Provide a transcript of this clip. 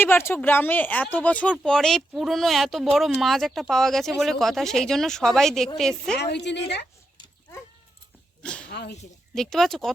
পারছো গ্রামে এত বছর পরে পুরনো এত বড় মাছ একটা পাওয়া গেছে বলে কথা, সেই জন্য সবাই দেখতে এসছে। দেখতে পাচ্ছ কত।